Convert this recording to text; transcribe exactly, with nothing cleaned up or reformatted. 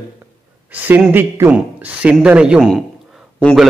சிந்திக்கும் சிந்தனையும் உங்கள்.